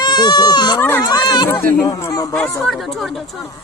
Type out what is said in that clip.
छोड़ दो, छोड़ दो, छोड़ दो, छोड़ दो।